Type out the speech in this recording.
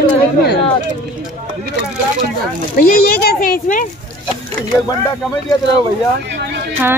भैया ये कैसे है इसमें? ये बंडा कम ही दिया तेरे भैया। हाँ।